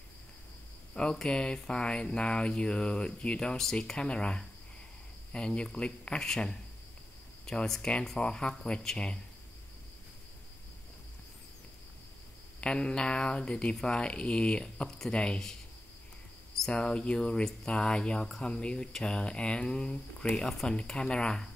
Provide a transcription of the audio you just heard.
Okay, fine. Now you don't see camera, and you click action. So scan for hardware change. And now the device is up to date. So you restart your computer and reopen the camera.